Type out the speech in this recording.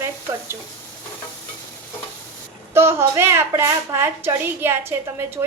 કરજો. તો હવે આપણા ભાત ચડી ગયા છે, તમે જોઈ.